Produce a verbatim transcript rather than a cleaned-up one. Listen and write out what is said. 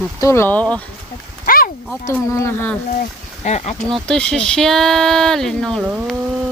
Tu lọ ở tu nó nè ha, nó tu xí xí lên nó lo.